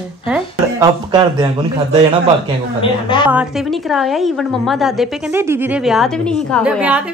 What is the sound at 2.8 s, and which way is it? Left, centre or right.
Speech, centre.